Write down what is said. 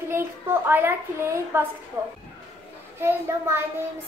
Playing football. I like playing basketball. Hello, my name is